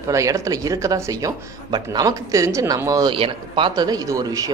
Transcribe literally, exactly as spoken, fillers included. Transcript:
பல இடத்துல இருக்க தான் செய்யும். பட் நமக்கு தெரிஞ்சு நம்ம எனக்கு பார்த்தது இது ஒரு விஷயம்.